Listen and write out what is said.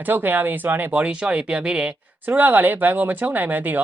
အချုပ်ခံရပြီဆိုတာနဲ့ body shot တွေပြန်ပေးတယ်။စရူရာကလည်းဗန်ကိုမချုပ်နိုင်မှန်းသိတော့